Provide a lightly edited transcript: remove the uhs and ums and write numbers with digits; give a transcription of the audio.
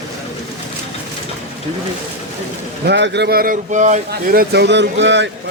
10, 11, 12 रुपये, 13, 14 रुपये.